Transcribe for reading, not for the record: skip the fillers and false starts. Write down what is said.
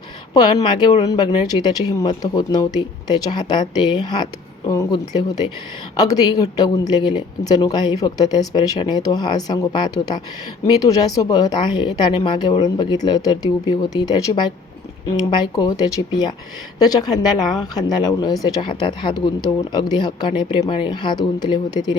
पण मागे वळून बघण्याची त्याची हिंमत होत नव्हती. त्याच्या हातात ते हात गुंतले होते. अगदी घट्ट गुंतले गेले. जणू काही फक्त त्या स्पर्शाने तो हात सांगू पाहत होता, मी तुझ्यासोबत आहे. त्याने मागे वळून बघितलं तर ती उभी होती. त्याची बायको, त्याची पिया. त्याच्या खांद्याला खांदा लावूनच त्याच्या हातात हात गुंतवून अगदी हक्काने, प्रेमाने हात गुंतले होते तिने.